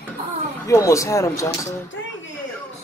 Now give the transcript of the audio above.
You almost had him, Jocelyn. Dang it.